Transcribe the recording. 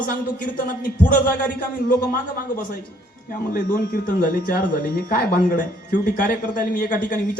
सांगतो, कीर्तनात पुढं जागा रिकामी, लोक मागं मागं बसायचे. मी म्हणलं, दोन कीर्तन झाले, चार झाले, हे काय भानगड आहे? शेवटी कार्यकर्त्याला मी एका ठिकाणी विचार.